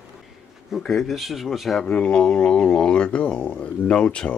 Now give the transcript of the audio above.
Okay, this is what's happening long, long, long ago. Noto.